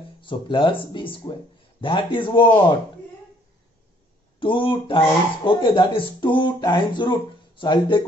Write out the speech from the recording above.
So plus b square. That is what? 2 times, okay, that is 2 times root. So I'll take